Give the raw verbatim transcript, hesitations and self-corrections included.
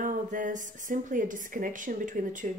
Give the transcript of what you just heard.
Now there's simply a disconnection between the two of